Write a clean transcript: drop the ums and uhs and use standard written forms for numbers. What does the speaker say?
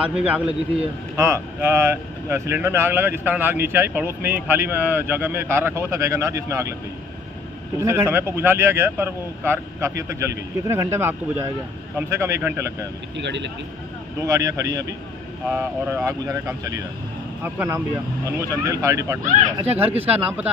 Car में भी आग लगी थी ये? हाँ, सिलेंडर में आग लगा, जिस कारण आग नीचे आई। पड़ोस में ही खाली जगह में कार रखा हुआ था वैगन are, जिसमें आग लग गई। कितने घंटे समय पर बुझा लिया गया, पर वो कार काफ़ी हद तक जल गई। कितने घंटे में आग को बुझाया गया? कम से कम 1 घंटे लग गए अभी। कितनी गाड़ी लग गई? 2 गाड़ियाँ खड़ी हैं अभी और आग बुझाने का काम चल ही रहा है। आपका नाम भैया? Anumol Chandel, fire department. अच्छा, घर किसका नाम पता?